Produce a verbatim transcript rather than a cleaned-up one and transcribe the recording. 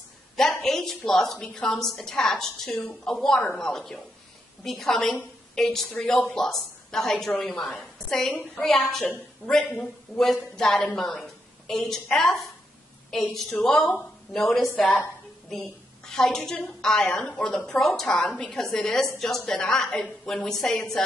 That H plus becomes attached to a water molecule, becoming H three O plus, the hydronium ion. Same reaction written with that in mind. H F, H two O, notice that the hydrogen ion, or the proton, because it is just an ion, when we say it's a